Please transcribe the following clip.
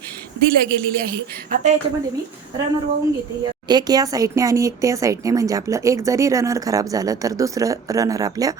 दिल्या गेलेली आहे. आता याच्यामध्ये मी रनर वाहून घेते, एक या साईडने आणि एक त्या साईडने, म्हणजे आपलं एक जरी रनर खराब झालं तर दुसरं रनर आपल्या.